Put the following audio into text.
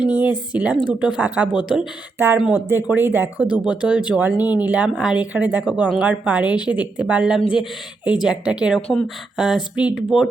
নিয়ে এসেছিলাম দুটো ফাঁকা বোতল, তার মধ্যে করেই দেখো দু বোতল জল নিয়ে নিলাম। আর এখানে দেখো গঙ্গার পাড়ে এসে দেখতে পারলাম যে এই যে একটা কীরকম স্পিড বোট।